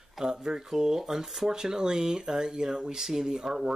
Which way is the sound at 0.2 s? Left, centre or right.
Right.